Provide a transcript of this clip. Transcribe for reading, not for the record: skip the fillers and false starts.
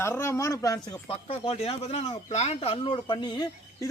தரமான பிளான்ஸுங்க, பக்கா குவாலிட்டி. ஏன்னா பார்த்தீங்கன்னா நாங்கள் பிளான்ட் அன்லோடு பண்ணி இது.